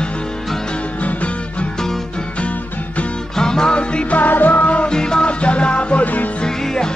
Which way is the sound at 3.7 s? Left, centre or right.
Left.